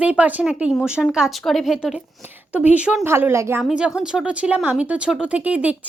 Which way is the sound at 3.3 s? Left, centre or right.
Right.